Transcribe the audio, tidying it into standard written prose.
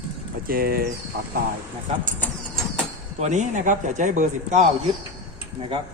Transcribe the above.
ประเจปากตายนะครับ ตัวนี้นะครับจะใช้เบอร์ 19 ยึด นะครับ